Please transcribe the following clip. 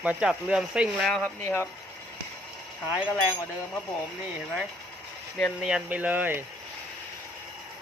มาจัดเรือนซิ่งแล้วครับนี่ครับ ท้ายก็แรงกว่าเดิมครับผมนี่เห็นไหม เนียนๆไปเลย